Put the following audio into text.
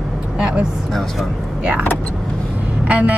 That was fun. Yeah. And then